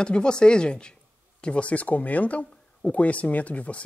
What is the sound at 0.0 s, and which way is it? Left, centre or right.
Speech, centre.